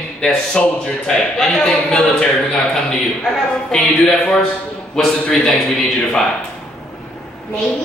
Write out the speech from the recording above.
that's soldier type, anything military, we're gonna come to you. I got one. Can you do that for us? Yeah. What's the three things we need you to find? Navy.